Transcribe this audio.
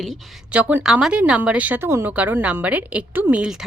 যখন আমাদের নাম্বারের সাথে অন্য কারোর নাম্বারের একটু মিল থাকে।